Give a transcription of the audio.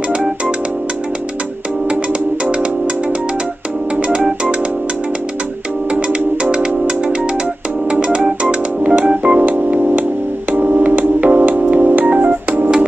(no speech)